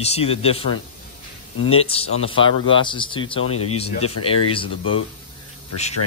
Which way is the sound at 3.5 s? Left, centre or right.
Left.